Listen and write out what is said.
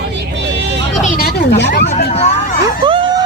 มีนะหนูยักษ์คาปิบาร่า